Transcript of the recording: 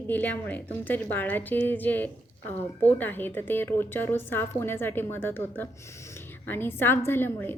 दिल्यामुळे तुमच्या बाळाचे जे पोट आहे तर ते रोजच्या रोज साफ होण्यासाठी मदत होतं आणि साफ झाल्यामुळे.